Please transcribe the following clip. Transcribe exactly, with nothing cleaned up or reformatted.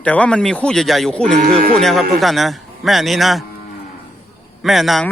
แต่ว่ามันมีคู่ใหญ่ๆอยู่คู่หนึ่งคือคู่เนี้ยครับทุกท่านนะแม่นี้นะ แม่นาง